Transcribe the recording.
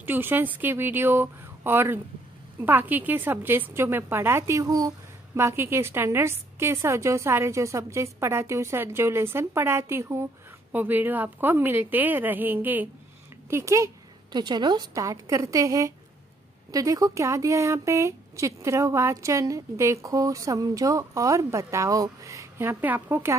Tuitions के video और बाकी के सब्जेक्ट्स जो मैं पढ़ाती हूँ, बाकी के स्टैंडर्ड्स के जो सारे जो सब्जेक्ट्स पढ़ाती हूँ, जो लेसन पढ़ाती हूँ, वो वीडियो आपको मिलते रहेंगे। ठीक है, तो चलो स्टार्ट करते हैं। तो देखो क्या दिया यहाँ पे, चित्रवाचन देखो, समझो और बताओ। यहाँ पे आपको क्या